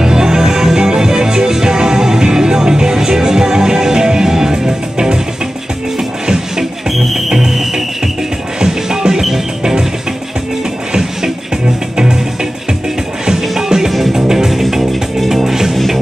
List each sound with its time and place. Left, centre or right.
0.0 s music: right
6.2 s music: centre
8.5 s music: right
10.9 s music: centre
13.4 s music: centre